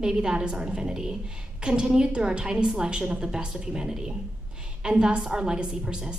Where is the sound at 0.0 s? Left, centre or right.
Centre.